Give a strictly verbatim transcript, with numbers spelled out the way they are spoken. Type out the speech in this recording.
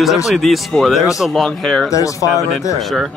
There's definitely these four. They got the long hair, more there's five right there. feminine for sure.